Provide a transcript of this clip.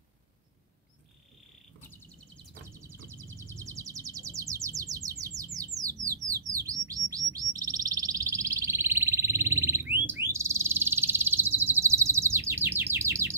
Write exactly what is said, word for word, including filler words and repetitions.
(no speech)